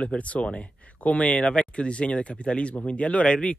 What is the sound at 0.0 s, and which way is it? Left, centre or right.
Speech, left.